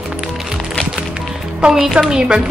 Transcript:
ตรงนี้จะมีเป็น